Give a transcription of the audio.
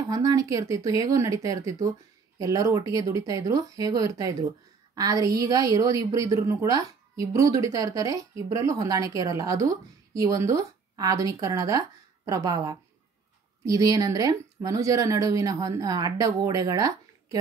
ಹೊಂದಾಣಿಕೆ ಇರ್ತಿತ್ತು, ಹೇಗೋ ನಡೀತಾ ಇರ್ತಿತ್ತು, ಎಲ್ಲರೂ ಒಟ್ಟಿಗೆ ದುಡಿತಾಯಿದ್ರು, ಹೇಗೋ ಇರ್ತಾಯಿದ್ರು. ಆದರೆ ಈಗ ಇರೋದು ಇಬ್ಬರು ಇದ್ರೂ ಕೂಡ ಇಬ್ಬರೂ ದುಡಿತಾ ಇರ್ತಾರೆ, ಇಬ್ಬರಲ್ಲೂ ಹೊಂದಾಣಿಕೆ ಇರೋಲ್ಲ. ಅದು ಈ ಒಂದು ಆಧುನೀಕರಣದ ಪ್ರಭಾವ. ಇದು ಏನಂದರೆ ಮನುಜರ ನಡುವಿನ ಅಡ್ಡಗೋಡೆಗಳ.